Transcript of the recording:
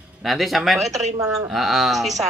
Nanti sampean Pokoknya terima visa.